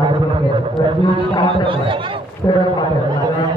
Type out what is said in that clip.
Arjun Pathak.